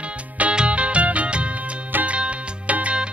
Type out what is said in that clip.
(no speech)